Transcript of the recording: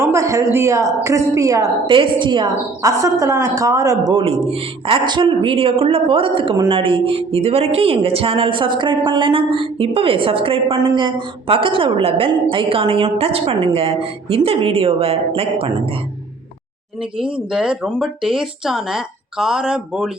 ரொம்ப ஹெல்த்தியாக, கிறிஸ்பியாக, டேஸ்டியாக, அசத்தலான கார போலி. ஆக்சுவல் வீடியோக்குள்ளே போகிறதுக்கு முன்னாடி இது வரைக்கும் எங்கள் சேனல் சப்ஸ்கிரைப் பண்ணலைன்னா இப்போவே சப்ஸ்கிரைப் பண்ணுங்கள். பக்கத்தில் உள்ள பெல் ஐக்கானையும் டச் பண்ணுங்கள். இந்த வீடியோவை லைக் பண்ணுங்கள். இன்றைக்கி இந்த ரொம்ப டேஸ்டான கார போலி.